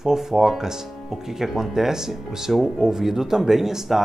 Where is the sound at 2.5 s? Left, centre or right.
Centre.